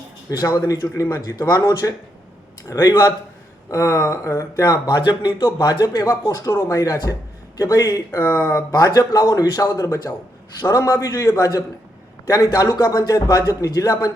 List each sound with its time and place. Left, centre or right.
0.3 s a man's voice: left
3.7 s a man's voice: left
8.7 s a man's voice: left